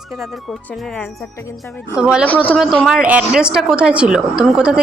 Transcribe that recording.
আজকে তাদের কোশ্চেনের অ্যান্সারটা কিন্তু আমি তো বলো প্রথমে তোমার অ্যাড্রেসটা কোথায় ছিল, তুমি কোথা থেকে?